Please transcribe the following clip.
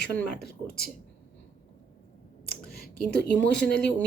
ভীষণ ম্যাটার করছে। কিন্তু ইমোশনালি উনি।